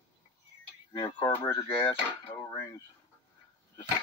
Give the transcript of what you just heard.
You have carburetor gas, O-rings, just.